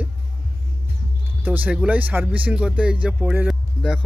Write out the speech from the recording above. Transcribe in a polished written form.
তো সেগুলাই সার্ভিসিং করতে এই যে পড়ে দেখো।